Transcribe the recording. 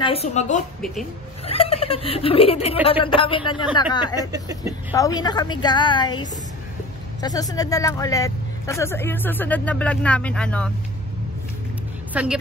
Ay, sumagot. Bitin? Bitin mo, ang dami na niyang nakain. Pauwi na kami, guys. Sa susunod na lang ulit. Yung susunod na vlog namin, ano, Sanggip.